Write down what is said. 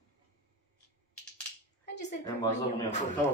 Önce senin En fazla bunu yaparım. Tamam.